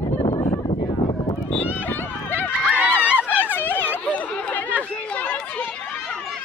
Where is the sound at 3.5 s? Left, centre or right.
Left.